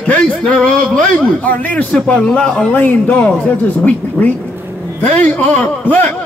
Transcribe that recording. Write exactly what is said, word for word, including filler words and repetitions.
Case thereof language. Our leadership are, are lame dogs. They're just weak. Read. They are black.